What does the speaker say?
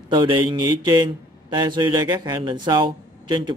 Từ định nghĩa trên, ta suy ra các khẳng định sau. Trên trục.